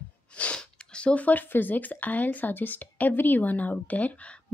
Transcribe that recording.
So for physics, I'll suggest everyone out there,